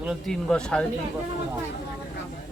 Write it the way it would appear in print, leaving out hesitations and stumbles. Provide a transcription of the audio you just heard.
এগুলো 3 গজ 3.5 গজ করে আছে।